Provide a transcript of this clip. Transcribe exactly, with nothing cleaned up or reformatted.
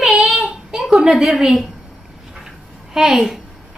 Tingko na diri. Hey.